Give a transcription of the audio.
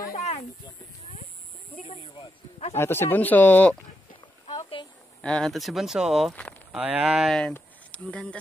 Saan? Ah, ito si Bunso. Ah, okay. Ah, ito si Bunso, oh. Ayan. Ang ganda.